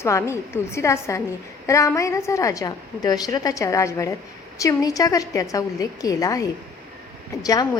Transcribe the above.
स्वामी तुलसीदासांनी रामायणाचा राजा दशरथाच्या राजवाड्यात चिमणीच्या घरट्याचा उल्लेख केला आहे, ज्यामुळे.